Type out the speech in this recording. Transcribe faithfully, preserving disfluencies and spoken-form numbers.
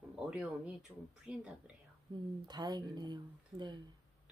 어려움이 조금 풀린다 그래요. 음, 다행이네요. 네.